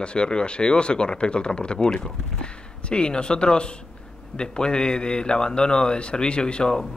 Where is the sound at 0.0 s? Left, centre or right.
Left.